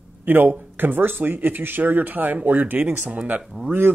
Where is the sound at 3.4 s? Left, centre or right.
Centre.